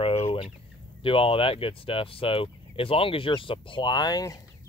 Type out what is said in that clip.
and do all of that good stuff. So as long as you're supplying